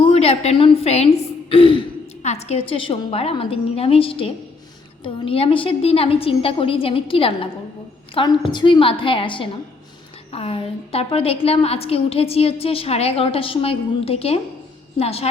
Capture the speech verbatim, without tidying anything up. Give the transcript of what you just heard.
Good afternoon friends, আজকে হচ্ছে সোমবার, আমাদের নিরামিষ ডে। তো নিরামিষের দিন আমি চিন্তা করি যে আমি কী রান্না করব, কারণ কিছুই মাথায় আসে না। আর তারপর দেখলাম আজকে উঠেছি হচ্ছে সাড়ে এগারোটার সময় ঘুম থেকে, না।